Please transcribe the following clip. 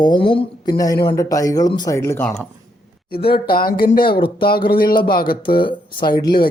ഫോമും പിന്നെ അതിന് വേണ്ട ടൈകളും സൈഡിൽ കാണാം. ഇത് ടാങ്കിന്റെ വൃത്താകൃതിയുള്ള ഭാഗത്ത് സൈഡിൽ.